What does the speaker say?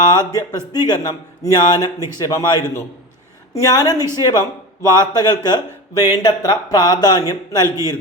ആദ്യ പ്രസിദ്ധീകരണം ജ്ഞാന നിക്ഷേപമായിരുന്നു. ജ്ഞാന നിക്ഷേപം വാർത്തകൾക്ക് വേണ്ടത്ര പ്രാധാന്യം നൽകിയിരുന്നു.